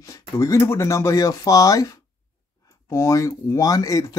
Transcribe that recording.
So we're going to put the number here 5.187.